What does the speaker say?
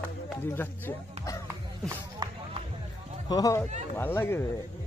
দ্বীপ যাচ্ছে, ভাল লাগে রে।